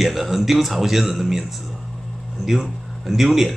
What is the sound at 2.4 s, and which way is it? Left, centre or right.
Speech, centre.